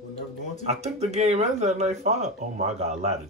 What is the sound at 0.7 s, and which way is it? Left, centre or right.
Speech, right.